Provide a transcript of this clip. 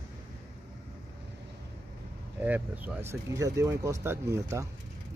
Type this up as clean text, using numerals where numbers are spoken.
É, pessoal, essa aqui já deu uma encostadinha, tá?